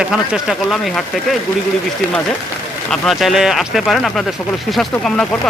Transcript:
দেখানোর চেষ্টা করলাম এই হাট থেকে গুড়ি গুড়ি বৃষ্টির মাঝে। আপনারা চাইলে আসতে পারেন। আপনাদের সকলের সুস্বাস্থ্য কামনা করবো।